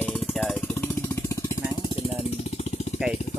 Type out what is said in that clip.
Trời cũng nắng cho nên cây cũng có.